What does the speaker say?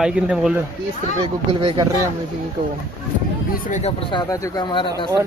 भाई कितने बोल रहे हो? 30 रुपए गूगल पे कर रहे हैं हम इसी को। 20 रुपए का प्रसाद आ चुका हमारा, 10। और।